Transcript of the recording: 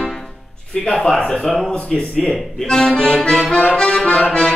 Acho que fica fácil, é só não esquecer de 1, 2, 3, 4, 5, 4.